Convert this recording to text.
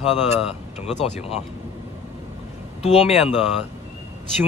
它的整个造型啊，多面的青。